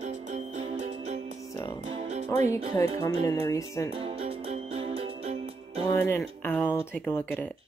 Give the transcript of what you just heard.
So, or you could comment in the recent one and I'll take a look at it.